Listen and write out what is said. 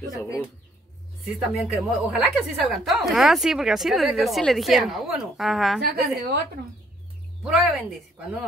Qué sabroso. Sí, también cremoso. Ojalá que así salgan todos. Ah, sí, porque así le dijeron. Ajá. Sacan de otro. Prueben, dice. Cuando uno